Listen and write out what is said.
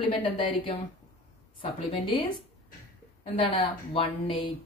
Supplement എന്തായിരിക്കും? Supplement is എന്താണ്? 1 8.